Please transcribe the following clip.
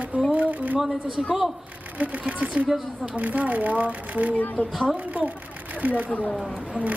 또 응원해주시고 이렇게 같이 즐겨주셔서 감사해요. 저희 또 다음 곡 들려드려야 하는데.